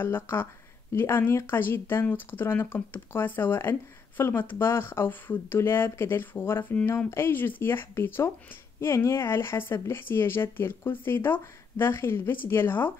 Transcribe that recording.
علاقة اللي انيقه جدا، وتقدروا انكم تطبقوها سواء في المطبخ أو في الدولاب، كذلك في غرف النوم، اي جزئية حبيتو، يعني على حسب الاحتياجات ديال كل سيده داخل البيت ديالها.